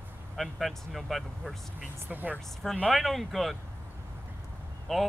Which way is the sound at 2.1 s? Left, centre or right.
Right.